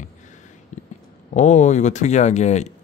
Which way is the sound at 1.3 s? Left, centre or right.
Left.